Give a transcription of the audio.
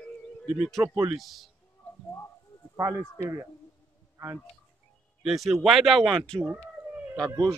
the metropolis, the palace area. And there's a wider one too that goes.